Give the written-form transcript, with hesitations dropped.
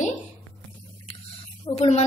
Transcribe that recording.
ఇప్పుడు మనం